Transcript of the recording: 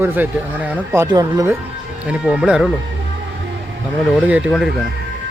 ഒരു സൈറ്റ് അങ്ങനെയാണ് പാർട്ടി പറഞ്ഞിട്ടുള്ളത്. അതിന് പോകുമ്പോഴേ അറിയുള്ളൂ. നമ്മൾ ലോഡ് കയറ്റിക്കൊണ്ടിരിക്കുകയാണ്.